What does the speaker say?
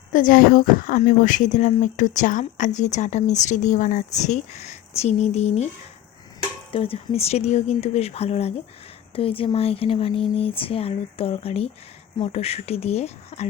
তো যাই হোক, আমি বসিয়ে দিলাম একটু চা। আজকে চাটা মিষ্টি দিয়ে বানাচ্ছি, চিনি দিইনি। তো মিষ্টি দিয়েও কিন্তু বেশ ভালো লাগে। তো এই যে মা এখানে বানিয়ে নিয়েছে আলুর তরকারি মটরশুঁটি দিয়ে।